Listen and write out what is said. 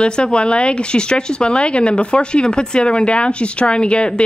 Lifts up one leg, she stretches one leg, and then before she even puts the other one down, she's trying to get the